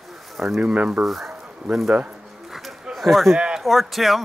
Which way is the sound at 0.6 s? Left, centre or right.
Right.